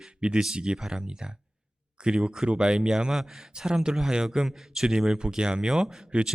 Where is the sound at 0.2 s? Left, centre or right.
Right.